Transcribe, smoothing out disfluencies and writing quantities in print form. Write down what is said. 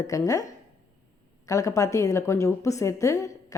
இருக்குங்க. கலக்கப்பாத்தி இதில் கொஞ்சம் உப்பு சேர்த்து.